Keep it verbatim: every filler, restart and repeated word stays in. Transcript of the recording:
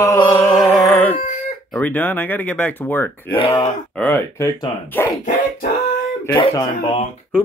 Are we done? I gotta get back to work. Yeah. All right, cake time. Cake, cake time! Cake, cake time, time, bonk. Who